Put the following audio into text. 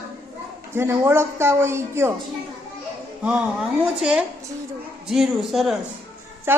જેને ઓળખતા હોય એ કયો. હા, આ શું છે? જીરું. સરસ. ચાલો.